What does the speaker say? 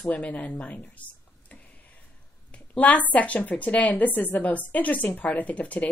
Women, and minors. Last section for today, and this is the most interesting part, I think, of today's